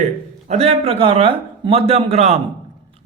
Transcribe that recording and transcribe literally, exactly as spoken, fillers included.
ಅದೇ ಪ್ರಕಾರ ಮಧ್ಯಮ ಗ್ರಾಮ್.